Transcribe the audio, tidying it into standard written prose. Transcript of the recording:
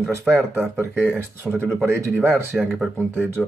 In trasferta, perché sono stati due pareggi diversi anche per punteggio.